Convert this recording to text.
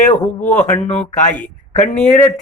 ಹೂವು ಹಣ್ಣು ಕಾಯಿ, ಕಣ್ಣೀರೇ.